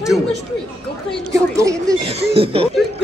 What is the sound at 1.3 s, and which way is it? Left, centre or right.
Speech, centre.